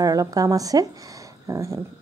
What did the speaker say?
অলপ কাম আছে।